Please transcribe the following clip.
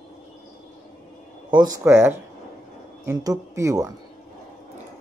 Whole square into P1.